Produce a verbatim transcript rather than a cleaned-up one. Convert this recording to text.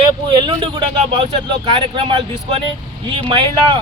రేపు ఎల్లుండి కూడా భవిష్యత్తులో కార్యక్రమాలు తీసుకొని ఈ మహిళా.